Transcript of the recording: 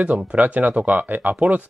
セゾンプラチナとか、アポロス